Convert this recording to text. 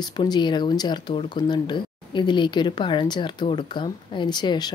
Spoon ജീരകവും ചേർത്ത് കൊടുക്കുന്നുണ്ട്. ഇതിലേക്കൊരു പഴം ചേർത്ത് കൊടുക്കാം. അതിന് ശേഷം